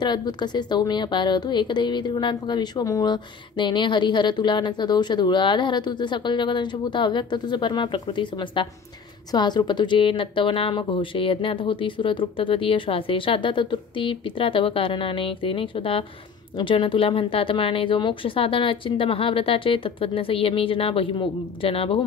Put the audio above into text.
अद्भुत कसे स्तौमे अपार. तू एकदैवी त्रिगुणात्मक विश्वमूळ, नेने हरिहर तुला नच दोष धूळ. आधार तुझ सकल जगदंशभूता, अव्यक्त तुझ परमा प्रकृती समजता. श्वासरूप तुझे नत्तव नाम घोषे, अज्ञात होती सुरतृप्त त्वदीय श्वासे. श्राद्धात तृप्ती पित्रा तव कारणाने, तेने स्वदा जन तुला म्हणतात माने. जो मोक्ष साधन अचिंत महाव्रताचे, तत्वज्ञ संयमी जना बहु.